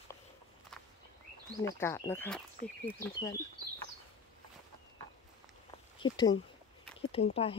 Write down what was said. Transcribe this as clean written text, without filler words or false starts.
บรรยากาศนะคะ พี่ๆ เพื่อนๆ คิดถึง คิดถึงปลา